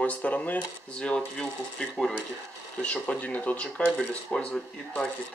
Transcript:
Стороны сделать вилку в прикуриватель. То есть, чтобы один и тот же кабель использовать и так, и так.